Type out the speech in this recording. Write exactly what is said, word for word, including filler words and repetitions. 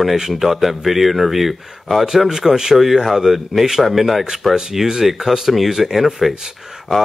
Nation dot net video and review. Uh, today I'm just going to show you how the Nationwide Midnight Express uses a custom user interface. Uh,